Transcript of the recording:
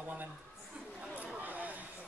Woman.